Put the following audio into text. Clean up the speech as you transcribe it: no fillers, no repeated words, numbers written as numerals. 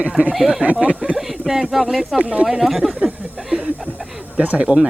โอ้แทงซอกเล็กซอกน้อยเนาะ จะใส่องค์ไหน